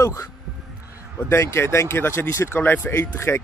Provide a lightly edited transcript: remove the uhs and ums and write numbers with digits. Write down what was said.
Ook. Wat denk jij? Denk je dat je die shit kan blijven eten, gek?